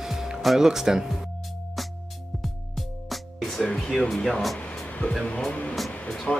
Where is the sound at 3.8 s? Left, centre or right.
Centre.